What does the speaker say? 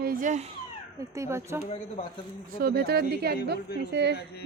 এই যে দেখতেই পাচ্ছ। সো ভেতরের দিকে একদম এসে।